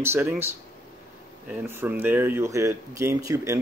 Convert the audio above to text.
Settings, and from there you'll hit GameCube.